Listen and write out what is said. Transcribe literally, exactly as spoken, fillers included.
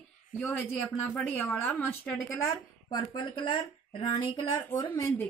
यो है जी अपना बढ़िया वाला mustard colour, purple colour, रानी कलर और मेहंदी।